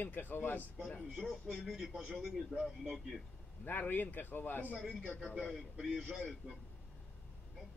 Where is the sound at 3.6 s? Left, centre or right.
Left.